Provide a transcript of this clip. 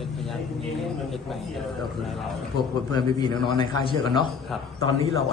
เพชรพยัคฆ์ มีเพชรใหม่ ก็คือพวกเพื่อนๆ พี่ๆ น้องๆ ในค่ายเชื่อกันเนาะ ครับ ตอนนี้เรา